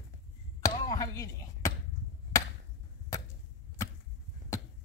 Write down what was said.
کارم همینه.